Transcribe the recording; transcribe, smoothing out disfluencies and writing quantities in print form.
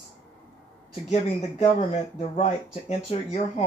to giving the government the right to enter your home.